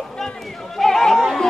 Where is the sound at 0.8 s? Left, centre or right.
Centre.